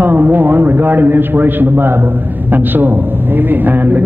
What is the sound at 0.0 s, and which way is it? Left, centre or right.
A man's voice, right.